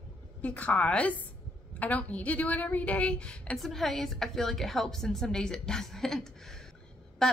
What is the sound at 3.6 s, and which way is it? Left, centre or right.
A woman's voice, centre.